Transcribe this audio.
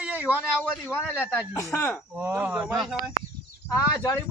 યુવાને આવું હોય તો યુવાને લેતા જઈએ. ઓહો, આ જડી.